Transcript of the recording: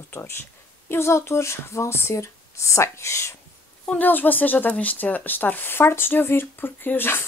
Autores. E os autores vão ser 6. Um deles vocês já devem estar fartos de ouvir, porque eu já